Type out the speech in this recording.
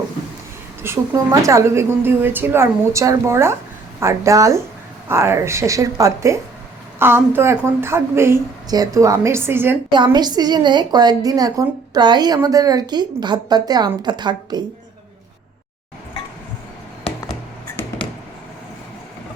তো শুকনো মাছ আলু বেগুন দিয়ে হয়েছিল, আর মোচার বড়া আর ডাল, আর শেষের পাতে আম তো এখন থাকবেই, যেহেতু আমের সিজন। আমের সিজনে কয়েকদিন এখন প্রায়ই আমাদের আর কি ভাত পাতে আমটা থাকবেই।